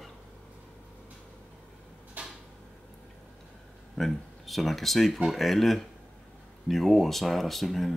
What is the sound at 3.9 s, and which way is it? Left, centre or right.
Speech, centre.